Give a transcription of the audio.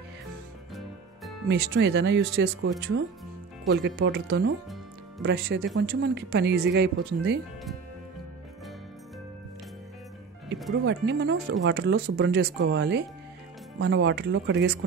మీ ఇష్టం ఏదైనా యూస్ చేసుకోవచ్చు. కోల్గేట్ పౌడర్తోనూ బ్రష్ అయితే కొంచెం మనకి పని ఈజీగా అయిపోతుంది. ఇప్పుడు వాటిని మనం వాటర్లో శుభ్రం చేసుకోవాలి. మన వాటర్లో కడిగేసుకున్న.